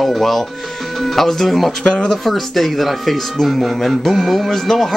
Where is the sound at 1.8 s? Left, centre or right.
Left.